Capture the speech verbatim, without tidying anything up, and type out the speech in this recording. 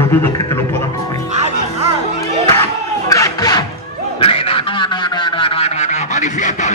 Dudo que te lo puedas comer. Lina, no, no, no, no, no, no, no. Manifiesta.